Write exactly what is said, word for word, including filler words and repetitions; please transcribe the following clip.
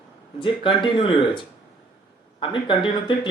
যে কন্টিনিউলি রয়েছে, আপনি কন্টিনিউতে।